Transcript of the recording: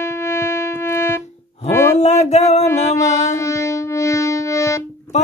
होला गवनमा।